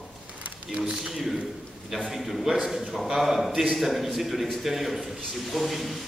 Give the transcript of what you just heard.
Et aussi une Afrique de l'Ouest qui ne soit pas déstabilisée de l'extérieur, ce qui s'est produit.